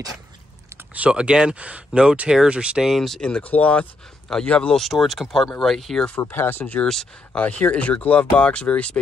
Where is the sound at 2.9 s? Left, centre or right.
Centre.